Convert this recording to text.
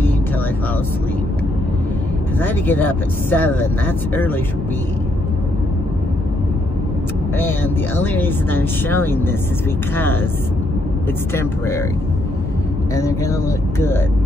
Until I fall asleep. Because I had to get up at 7. That's early for me. And the only reason I'm showing this is because it's temporary. And they're going to look good.